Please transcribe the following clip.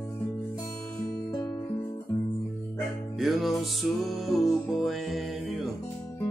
Eu não sou boêmio.